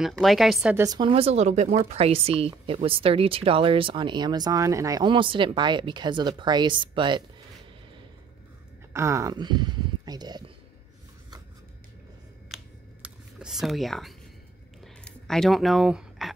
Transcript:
Like I said, this one was a little bit more pricey. It was $32 on Amazon, and I almost didn't buy it because of the price, but I did. So yeah, I don't know.